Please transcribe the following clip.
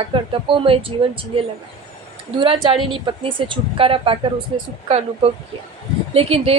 जाकर तपोमय जीवन जीने लगा। दुराचारिणी पत्नी से छुटकारा पाकर उसने सुख का अनुभव किया, लेकिन।